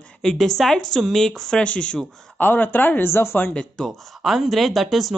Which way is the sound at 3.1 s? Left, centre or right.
Left.